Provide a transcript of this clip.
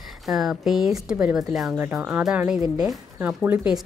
Paste പരുവത്തിലാകും കേട്ടോ. അതാണ് ഇതിന്റെ പുളി പേസ്റ്റ്.